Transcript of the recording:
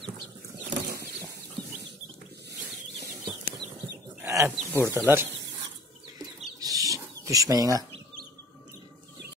Evet, buradalar. Düşmeyin ha.